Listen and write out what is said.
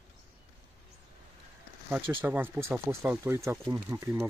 Aceștia, v-am spus, au fost altoiți acum în primăvară.